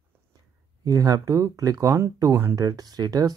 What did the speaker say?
You have to click on 200 status.